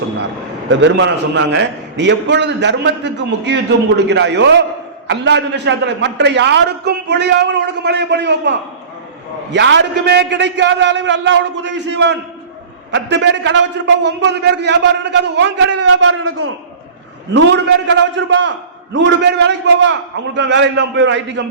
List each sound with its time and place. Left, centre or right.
0.7 s a man's voice: right
15.7 s a man's voice: right
17.3 s a man's voice: right